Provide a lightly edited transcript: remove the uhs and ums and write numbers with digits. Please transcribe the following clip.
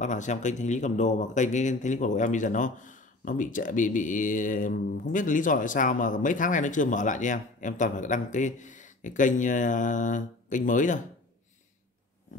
Bác nào xem kênh Thanh Lý Cầm Đồ mà kênh cái Thanh Lý của em bây giờ nó bị không biết lý do tại sao mà mấy tháng nay nó chưa mở lại cho em. Em toàn phải đăng cái kênh mới thôi.